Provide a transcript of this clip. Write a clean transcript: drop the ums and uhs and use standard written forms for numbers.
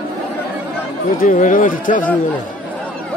དེ་ཝེ་རོ་ཅིག་ཆགས་སོང་ཡོད་ན།